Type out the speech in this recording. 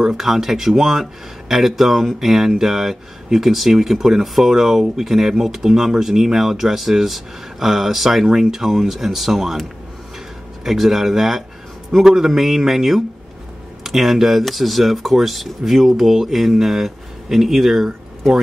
Of contacts you want, edit them, and you can see we can put in a photo, we can add multiple numbers and email addresses, assign ringtones, and so on. Exit out of that. We'll go to the main menu, and this is of course viewable in either